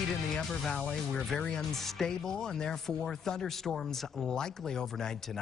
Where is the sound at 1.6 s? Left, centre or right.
Centre.